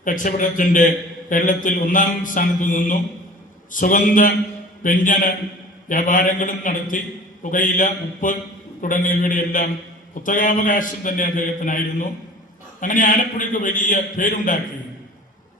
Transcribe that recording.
കച്ചവടത്തിന്റെ കേരളത്തിൽ ഒന്നാം സ്ഥാനത്ത് നിന്നു. സുഗന്ധ വ്യഞ്ജന വ്യാപാരങ്ങളും നടത്തി. പുകയില, ഉപ്പ് തുടങ്ങിയവയുടെ എല്ലാം കുത്തകാവകാശം തന്നെ അദ്ദേഹത്തിനായിരുന്നു. അങ്ങനെ ആലപ്പുഴയ്ക്ക് വലിയ പേരുണ്ടാക്കി.